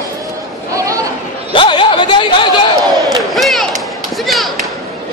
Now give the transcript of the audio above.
Ya, ya, vete ahí, eso es.